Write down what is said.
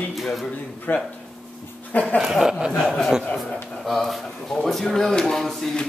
You have everything prepped. What you really want to see.